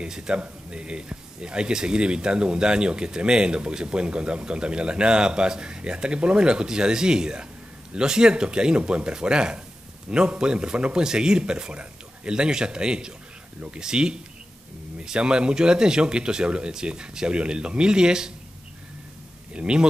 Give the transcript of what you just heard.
Hay que seguir evitando un daño que es tremendo, porque se pueden contaminar las napas, hasta que por lo menos la justicia decida. Lo cierto es que ahí no pueden perforar, no pueden perforar, no pueden seguir perforando. El daño ya está hecho. Lo que sí me llama mucho la atención que esto se abrió en el 2010, el mismo